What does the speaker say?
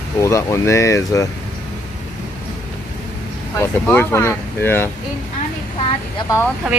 Or that one there is a like a boy's one. Yeah. In any class it's about.